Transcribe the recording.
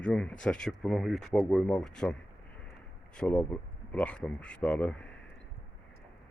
Gün çəkib bunu YouTube-a qoymaq üçün çölə buraxdım quşları.